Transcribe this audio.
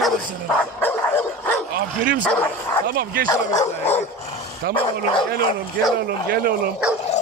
Aferin sana. Tamam geç abi sen. Geç. Tamam oğlum, gel oğlum, gel oğlum, gel oğlum.